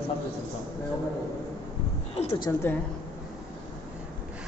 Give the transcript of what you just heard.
तो चलते हैं।